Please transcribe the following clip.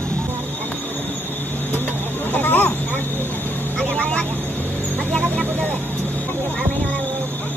मत लिया बिना पूछे हुए। 12 महीने वाला।